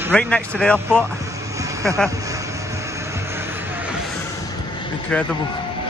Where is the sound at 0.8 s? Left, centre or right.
Centre.